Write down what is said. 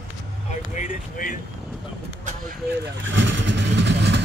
I waited and waited. About 4 hours later, I finally waited.